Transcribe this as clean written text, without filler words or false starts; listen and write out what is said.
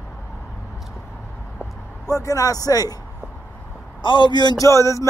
What can I say? I hope you enjoy this.